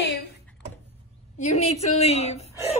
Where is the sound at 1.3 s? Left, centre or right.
Left.